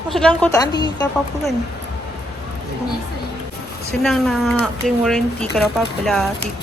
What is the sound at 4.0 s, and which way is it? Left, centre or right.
Speech, centre.